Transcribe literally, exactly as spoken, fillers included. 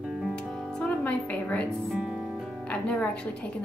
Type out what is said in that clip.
It's one of my favorites. I've never actually taken